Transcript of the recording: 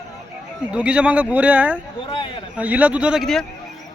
दोघीच्या मागं गोरे आहे. हिला दुधाचा किती आहे?